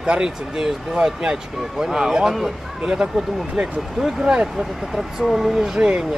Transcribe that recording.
Корыте, где ее сбивают мячиками, понял? Я такой думаю, блядь, ну кто играет в этот аттракцион унижения?